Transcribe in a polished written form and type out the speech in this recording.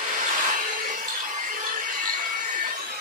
(no speech)